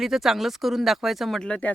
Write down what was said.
तर चांगलंच करून दाखवायचं म्हटलं त्या.